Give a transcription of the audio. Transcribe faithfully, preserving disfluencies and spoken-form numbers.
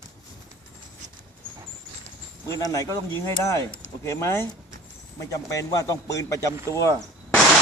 ปืนอันไหนก็ต้องยิงให้ได้ โอเคไหม ไม่จำเป็นว่าต้องปืนประจำตัว